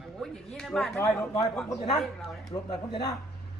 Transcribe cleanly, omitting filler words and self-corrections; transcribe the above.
โอ้ยอย่างนี้นะบ้าน หลบหน่อยหลบหน่อยผมจะนั่ง เราเนี่ย หลบหน่อยผมจะนั่ง